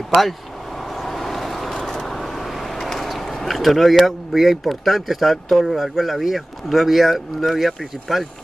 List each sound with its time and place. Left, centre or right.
0.8 s vehicle: centre